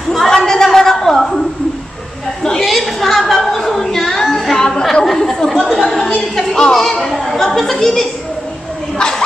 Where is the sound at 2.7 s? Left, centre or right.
Centre.